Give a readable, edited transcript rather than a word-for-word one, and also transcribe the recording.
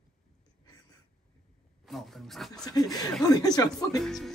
まあ、わかりますか。お願いします。お願いします。